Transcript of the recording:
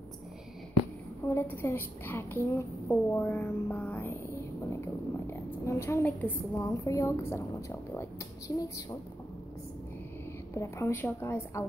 I'm gonna have to finish packing for when I go to my dad's. And I'm trying to make this long for y'all because I don't want y'all to be like, she makes short vlogs. But I promise y'all guys, I'll